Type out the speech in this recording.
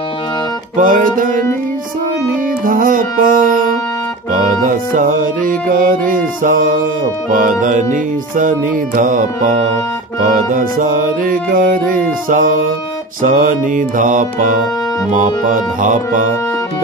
प ध नि सा नि ध प, प ध सा रे ग रे सा, प ध नि सा नि ध प, प ध सा रे ग रे सा, सा नि ध प, म प ध प।